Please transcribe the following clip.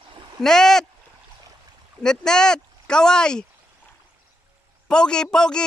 Net! Net, net! Kaway! Pogi, pogi!